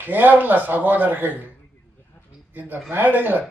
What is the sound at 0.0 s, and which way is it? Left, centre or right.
A man's voice, right.